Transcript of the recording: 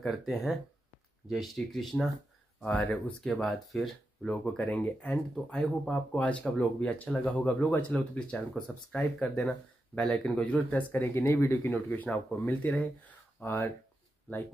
करते हैं जय श्री कृष्णा, और उसके बाद फिर व्लॉग को करेंगे एंड। तो I hope आपको आज का व्लॉग भी अच्छा लगा होगा। व्लॉग अच्छा लगा तो प्लीज़ चैनल को सब्सक्राइब कर देना, बेल आइकन को जरूर प्रेस करें कि नई वीडियो की नोटिफिकेशन आपको मिलती रहे, और लाइक।